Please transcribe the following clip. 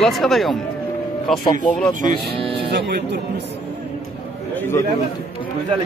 Chiqadi ekanmi? Qassoblar biladimi? 300 qo'yib turibmiz. 300 qo'yib.